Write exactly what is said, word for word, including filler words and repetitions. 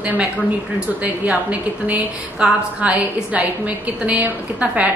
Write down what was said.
हैं, मैक्रोन्यूट्रिएंट्स होते हैं कि आपने कितने कार्ब्स खाए इस डाइट में, कितने कितना फैट।